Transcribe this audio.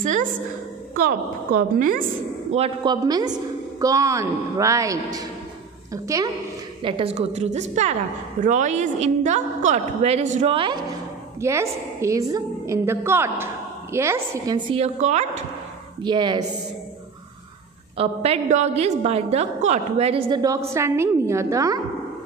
Is cob. Cob means what? Cob means gone, right? Okay, let us go through this para. Roy is in the cot. Where is Roy? Yes, he is in the cot. Yes, you can see a cot. Yes. A pet dog is by the cot. Where is the dog standing? Near the